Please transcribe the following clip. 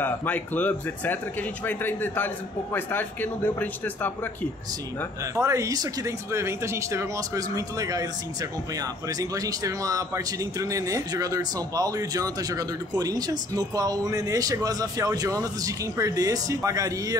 MyClubs, etc., que a gente vai entrar em detalhes um pouco mais tarde, porque não deu pra gente testar por aqui. Sim, né? É. Fora isso, aqui dentro do evento a gente teve algumas coisas muito legais, assim, de se acompanhar. Por exemplo, a gente teve uma partida entre o Nenê, jogador de São Paulo, e o Jonathan, jogador do Corinthians, no qual o Nenê chegou a desafiar o Jonathan de quem perdesse pagaria